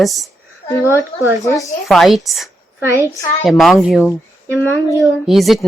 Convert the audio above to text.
What causes fights fights among you? Among you? Is it